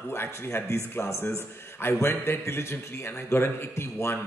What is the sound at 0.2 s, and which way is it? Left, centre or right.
Speech, left.